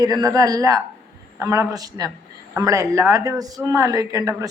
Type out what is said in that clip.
തീരുന്നതല്ല നമ്മളെ പ്രശ്നം. നമ്മളെല്ലാ ദിവസവും ആലോചിക്കേണ്ട.